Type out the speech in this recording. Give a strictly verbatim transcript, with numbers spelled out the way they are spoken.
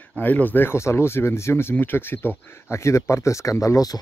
Ahí los dejo, saludos y bendiciones y mucho éxito aquí de parte de Escandaloso.